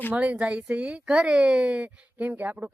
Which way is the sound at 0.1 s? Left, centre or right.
Centre.